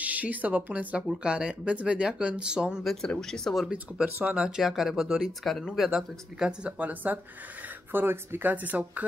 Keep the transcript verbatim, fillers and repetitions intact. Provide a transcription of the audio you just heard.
Și să vă puneți la culcare. Veți vedea că în somn veți reuși să vorbiți cu persoana aceea care vă doriți, care nu vi-a dat o explicație sau v-a lăsat fără o explicație sau că